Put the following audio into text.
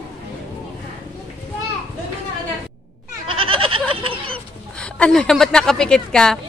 Ano yan? Ba't nakapikit ka?